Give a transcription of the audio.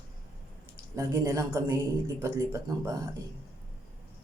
Lagi na lang kami lipat-lipat ng bahay.